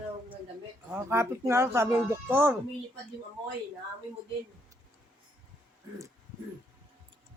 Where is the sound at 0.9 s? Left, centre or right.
Centre.